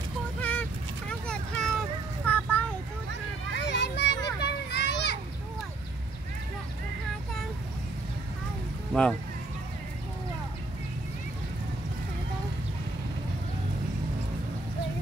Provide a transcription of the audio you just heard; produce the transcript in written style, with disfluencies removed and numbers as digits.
មក។